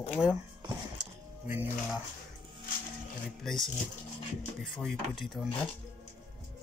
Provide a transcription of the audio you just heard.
Oil when you are replacing it before you put it on the.